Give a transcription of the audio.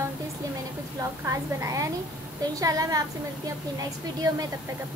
थी, इसलिए मैंने कुछ व्लॉग खास बनाया नहीं। तो इंशाल्लाह मैं आपसे मिलती हूँ अपनी नेक्स्ट वीडियो में। तब तक।